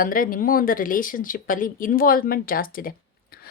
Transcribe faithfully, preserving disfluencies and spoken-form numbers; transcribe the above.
ಅಂದರೆ ನಿಮ್ಮ ಒಂದು ರಿಲೇಷನ್ಶಿಪ್ಪಲ್ಲಿ ಇನ್ವಾಲ್ವ್ಮೆಂಟ್ ಜಾಸ್ತಿ ಇದೆ.